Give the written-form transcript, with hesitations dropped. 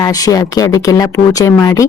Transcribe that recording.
ರಾಶಿ ಹಾಕಿ ಅದಕ್ಕೆಲ್ಲ ಪೂಜೆ ಮಾಡಿ.